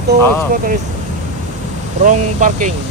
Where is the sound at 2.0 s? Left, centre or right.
Right.